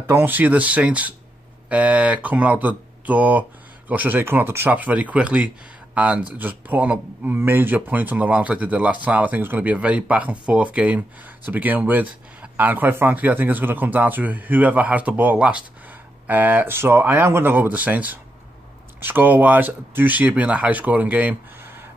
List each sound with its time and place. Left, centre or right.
0.1 s speech: right